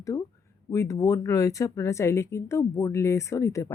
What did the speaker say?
With বোন রয়েছে, আপনারা চাইলে কিন্তু বোনলেসও নিতে পারেন।